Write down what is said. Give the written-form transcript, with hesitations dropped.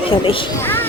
Sorry.